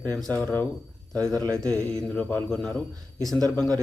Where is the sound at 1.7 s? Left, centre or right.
Centre.